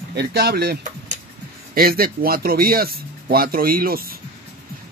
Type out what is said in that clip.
El cable es de 4 vías, 4 hilos.